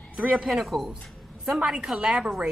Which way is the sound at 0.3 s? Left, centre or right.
Centre.